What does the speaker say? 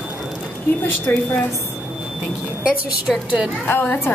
Can you push 3 for us? Thank you. It's restricted. Oh, that's all